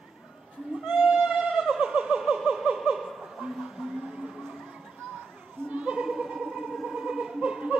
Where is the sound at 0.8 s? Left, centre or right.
Right.